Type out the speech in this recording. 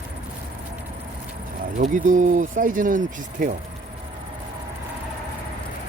자, 여기도 사이즈는 비슷해요.